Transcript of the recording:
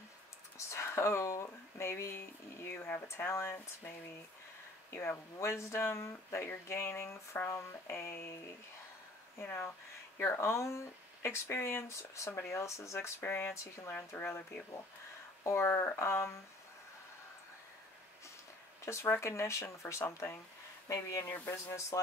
So maybe you have a talent, maybe you have wisdom that you're gaining from your own experience, somebody else's experience. You can learn through other people. Or just recognition for something, maybe in your business life.